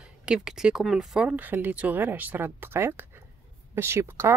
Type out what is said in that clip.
كيف قلت لكم الفرن خليته غير 10 دقائق باش يبقى.